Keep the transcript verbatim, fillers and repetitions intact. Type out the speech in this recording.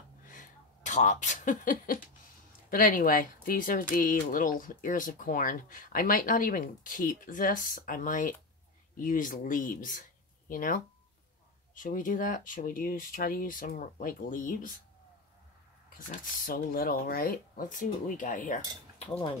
Tops. But anyway, these are the little ears of corn. I might not even keep this. I might use leaves, you know? Should we do that? Should we use try to use some, like, leaves? Because that's so little, right? Let's see what we got here. Hold on.